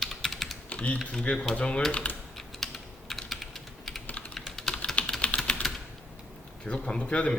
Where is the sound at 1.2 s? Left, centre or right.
Left.